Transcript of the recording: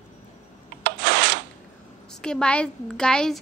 उसके बाद गाइस।